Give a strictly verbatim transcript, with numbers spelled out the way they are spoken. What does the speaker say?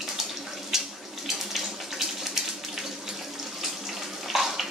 (no speech)